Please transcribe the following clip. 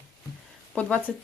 По 23.